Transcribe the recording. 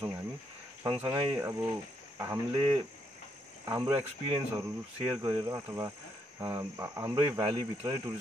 हामी सँगसँगै अब हामीले हाम्रो एक्सपिरियन्सहरू सेयर गरेर अथवा हाम्रै भ्यालीभित्रै टुरिज्म।